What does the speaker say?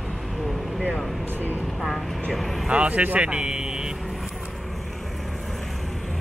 5、6、7、8、9。好，谢谢你。